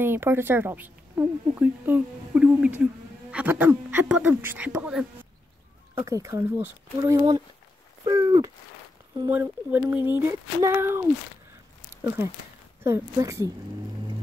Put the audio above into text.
Protoceratops. Oh, okay, what do you want me to do? Headbutt them! Headbutt them! Just headbutt them! Okay, carnivores, what do we want? Food! When do we need it? Now! Okay, so, Lexi.